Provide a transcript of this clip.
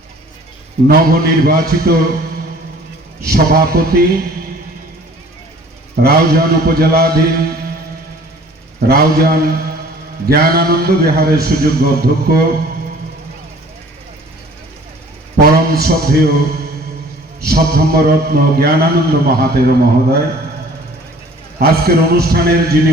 নবনির্বাচিত সভাপতি রাউজান উপজেলাধীন রাউজান জ্ঞানানন্দ বিহারের সুযোগ্য অধ্যক্ষ পরম শ্রদ্ধেয় সদ্ধর্মরত্ন জ্ঞানানন্দ মহাতের মহোদয়, আজকের অনুষ্ঠানের যিনি